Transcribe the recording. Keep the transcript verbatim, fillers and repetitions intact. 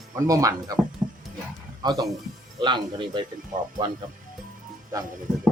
มันบ่มันครับ เนี่ยเราต้องลั่งตัวนี้ไปเป็นขอบก่อนครับ ลั่งตัวนี้ไปเป็น